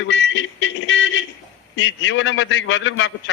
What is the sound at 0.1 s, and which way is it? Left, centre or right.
Music, left.